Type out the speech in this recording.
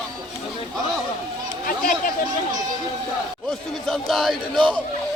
অষ্টমী চান্দা এটা হলো।